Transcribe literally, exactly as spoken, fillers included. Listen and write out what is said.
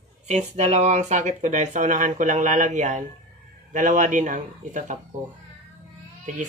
Since dalawa ang socket ko dahil sa unahan ko lang lalagyan, dalawa din ang itatap ko. Tig